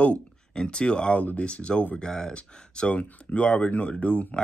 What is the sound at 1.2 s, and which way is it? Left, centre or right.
Speech, left.